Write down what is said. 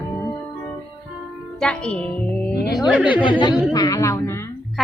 จะเอ๋ มีคนก็อิจฉาเรานะ